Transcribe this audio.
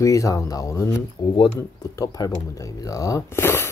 주의사항 나오는 5번부터 8번 문장입니다.